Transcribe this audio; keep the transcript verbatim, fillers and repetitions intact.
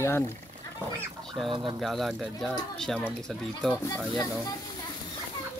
Yan. Siya nag-aalaga dyan. Siya mag-isa dito. Ayan oh.